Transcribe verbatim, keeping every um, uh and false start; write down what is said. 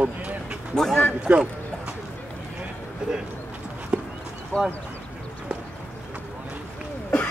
Come on, let's go. Bye.